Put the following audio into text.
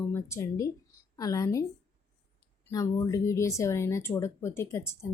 Much అండి. అలానే నా ఓల్డ్ వీడియోస్ ఎవరైనా చూడకపోతే ఖచ్చితంగా.